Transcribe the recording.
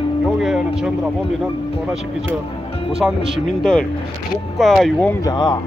여기에는 전부 다 보면은 보다시피 저 부산 시민들 국가유공자.